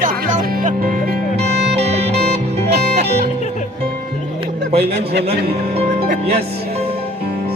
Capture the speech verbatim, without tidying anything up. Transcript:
पहिल्यान Sonali. Yes.